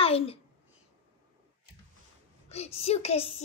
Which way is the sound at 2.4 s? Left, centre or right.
Centre.